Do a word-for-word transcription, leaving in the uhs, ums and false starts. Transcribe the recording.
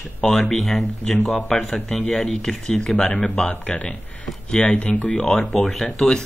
और भी हैं जिनको आप पढ़ सकते हैं कि यार ये किस चीज़ के बारे में बात कर रहे हैं। ये I think कोई और पोस्ट है, तो इस।